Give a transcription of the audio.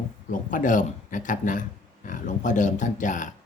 หลวงพ่อเดิมนะครับนะหลวงพ่อเดิมท่านจะ